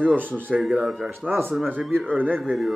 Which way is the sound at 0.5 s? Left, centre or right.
Centre.